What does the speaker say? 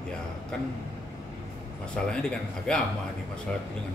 Ya kan masalahnya dengan agama nih, masalah dengan.